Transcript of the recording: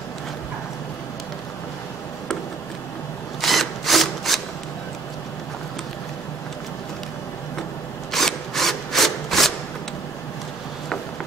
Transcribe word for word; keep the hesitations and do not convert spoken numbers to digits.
(no speech)